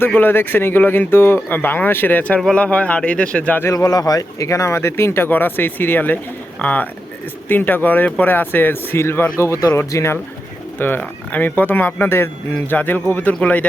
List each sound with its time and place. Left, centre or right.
0.1 s speech: left
3.8 s speech: left; by 13.7 s centre